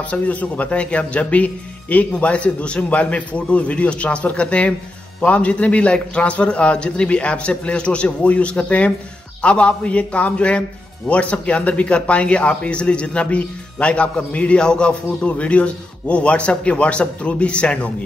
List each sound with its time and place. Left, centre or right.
0.1 s speech: left